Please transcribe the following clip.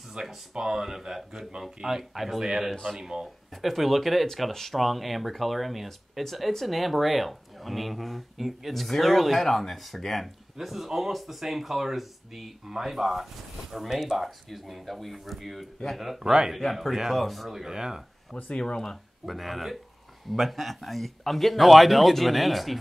This is like a spawn of that Good Monkey. because I believe it they added is. Honey malt. If we look at it, it's got a strong amber color. I mean, it's an amber ale. I mean, it's clearly zero head on this again. This is almost the same color as the Maibach, or Maybach, excuse me, that we reviewed. Yeah. In another video Yeah, pretty close. Earlier. Yeah. What's the aroma? Banana. Banana. I'm getting No, I do get the banana. Yeasty.